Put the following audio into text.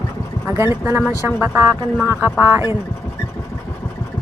Maganit na naman siyang batakin, mga kapain.